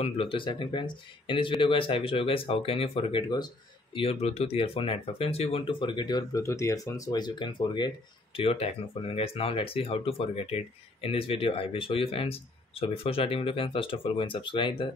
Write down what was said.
Bluetooth setting friends. In this video guys, I will show you guys how can you forget guys your Bluetooth earphone network. Friends, you want to forget your Bluetooth earphone, so as you can forget to your Tecno phone. And guys, now let's see how to forget it. In this video I will show you friends. So before starting video friends, first of all go and subscribe the